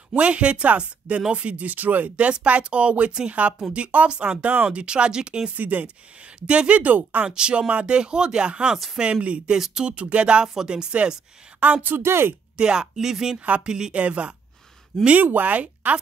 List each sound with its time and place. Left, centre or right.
0.1 s speech: right
1.7 s speech: right
4.7 s speech: right
5.5 s speech: right
6.4 s speech: right
7.2 s speech: right
11.6 s speech: right
12.0 s speech: right
12.5 s speech: centre
13.9 s speech: right
14.9 s speech: centre
15.2 s speech: right